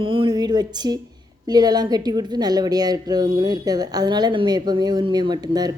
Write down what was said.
3 வீடு வச்சு பிள்ளைகளெல்லாம் கட்டி கொடுத்து நல்லபடியாக இருக்கிறவங்களும் இருக்காங்க. அதனால் நம்ம எப்போவுமே உண்மையாக மட்டும்தான் இருக்கணும்.